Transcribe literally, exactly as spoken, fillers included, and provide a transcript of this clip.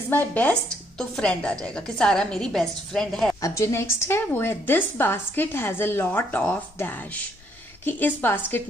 My best, तो friend आ जाएगा कि सारा मेरी बेस्ट फ्रेंड है। अब जो नेक्स्ट है वो है this basket has a lot of dash, कि इस बास्केट।